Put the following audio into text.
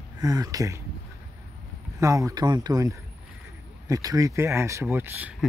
Okay, now we're going to the creepy ass woods.